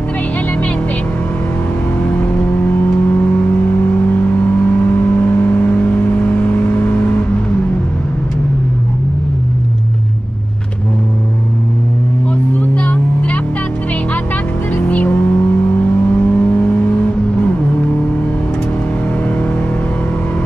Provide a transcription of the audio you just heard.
3 elemente. 100, dreapta 3, atac târziu.